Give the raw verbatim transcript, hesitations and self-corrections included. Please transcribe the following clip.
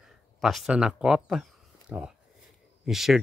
Passando a copa, ó. Enxertei.